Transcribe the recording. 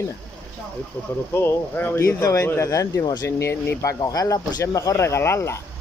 Pero todo, 15 o 20 céntimos, ni para cogerla, pues es mejor regalarla.